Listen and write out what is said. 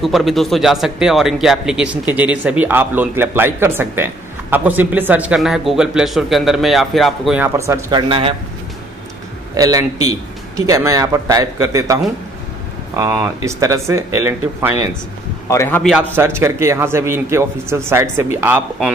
ऊपर भी दोस्तों जा सकते हैं और इनके एप्लीकेशन के जरिए से भी आप लोन के लिए अप्लाई कर सकते हैं। आपको सिंपली सर्च करना है Google play store के अंदर में, या फिर आपको यहाँ पर सर्च करना है L&T। ठीक है, मैं यहाँ पर टाइप कर देता हूँ इस तरह से L&T finance, और यहाँ भी आप सर्च करके यहाँ से भी इनके ऑफिशियल साइट से भी आप।